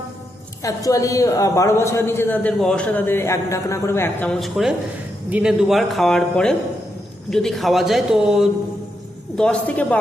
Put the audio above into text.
actually 12 বছরের নিচে তাদের বয়সটা, তাদের এক ঢাকনা করে বা এক চামচ করে দিনে দুবার খাওয়ার পরে যদি খাওয়া যায় তো 10 থেকে